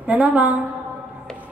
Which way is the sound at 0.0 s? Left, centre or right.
Centre.